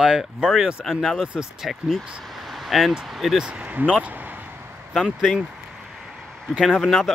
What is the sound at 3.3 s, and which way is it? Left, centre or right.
Speech, right.